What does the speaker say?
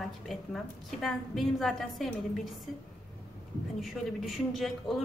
Takip etmem. Ki benim zaten sevmediğim birisi, hani şöyle bir düşünecek olur.